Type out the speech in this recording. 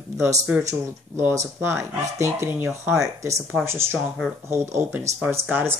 The spiritual laws apply. You think it in your heart. There's a partial stronghold open as far as God is.